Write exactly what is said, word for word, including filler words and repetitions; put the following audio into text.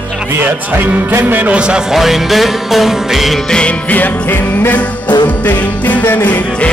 Wir trinken mit unserer Freunde und den, den wir kennen und den, den wir nicht kennen.